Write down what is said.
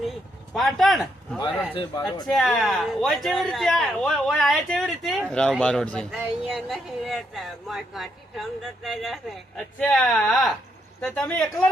પાટણ. અચ્છા, ઓય કેવી રીતે ઓય આયા કેવી રીતે? રાવ બારોટ છે. બધા અહીંયા નહીં રહેતા, મારી ગાંઠી જતા રહેશે. અચ્છા, હા, તો તમે એકલા?